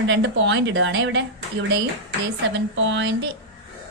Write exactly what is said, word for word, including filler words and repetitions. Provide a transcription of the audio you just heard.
രണ്ട് പോയിന്റ് ഇടുകയാണ് ഇവിടെ, ഇവിടെയും സെവൻ പോയിന്റ്.